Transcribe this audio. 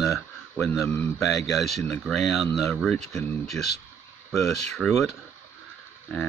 When the bag goes in the ground, the roots can just burst through it.